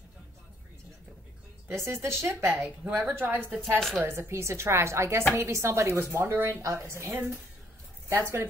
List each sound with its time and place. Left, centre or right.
1.7 s a woman's voice: right